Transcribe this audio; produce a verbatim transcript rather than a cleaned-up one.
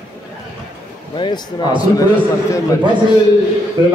Maestra Así pues, que pase de la